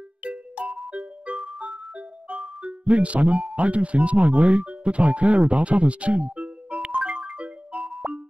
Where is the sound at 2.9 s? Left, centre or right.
Right.